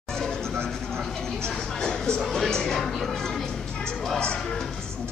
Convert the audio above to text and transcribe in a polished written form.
The Liberian.